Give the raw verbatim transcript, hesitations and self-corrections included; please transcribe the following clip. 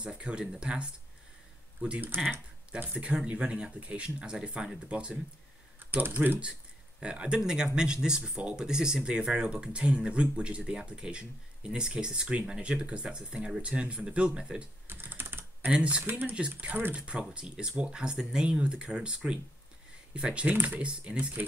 I've covered in the past. We'll do app, that's the currently running application as I defined at the bottom, dot root. Uh, I don't think I've mentioned this before, but this is simply a variable containing the root widget of the application, in this case the screen manager, because that's the thing I returned from the build method. And then the screen manager's current property is what has the name of the current screen. If I change this, in this case